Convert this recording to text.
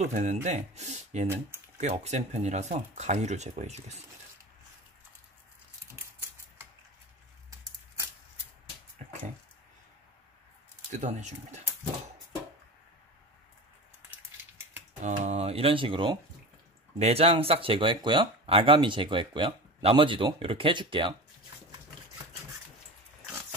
되는데 얘는 꽤 억센 편이라서 가위로 제거해 주겠습니다. 이렇게 뜯어내 줍니다. 이런 식으로 내장 싹 제거했고요. 아가미 제거했고요. 나머지도 이렇게 해줄게요.